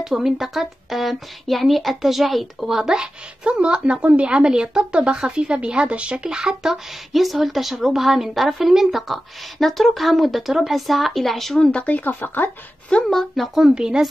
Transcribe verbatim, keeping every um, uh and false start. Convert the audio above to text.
ومنطقة آه، يعني التجاعيد، واضح؟ ثم نقوم بعملية طبطبة خفيفة بهذا الشكل حتى يسهل تشربها من طرف المنطقة. نتركها مدة ربع ساعة إلى عشرون دقيقة فقط، ثم نقوم بنزع.